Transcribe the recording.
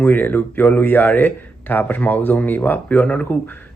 မွေ့တယ်လို့ပြောလို့ရတယ်ဒါပထမဦးဆုံးနေ့ပါ။ပြီးတော့နောက်တစ်ခု။